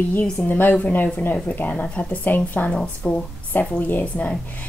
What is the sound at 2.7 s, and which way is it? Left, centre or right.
Speech, centre.